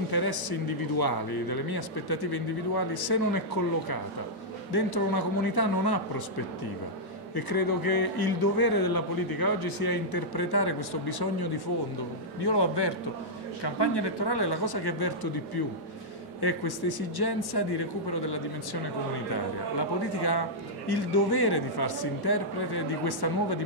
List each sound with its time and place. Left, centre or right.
0.1 s a man's voice: left
4.7 s a man's voice: left
7.3 s a man's voice: left
12.4 s a man's voice: left
20.2 s a man's voice: left